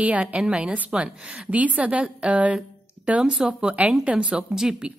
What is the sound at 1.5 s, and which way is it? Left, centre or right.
A woman's voice, right.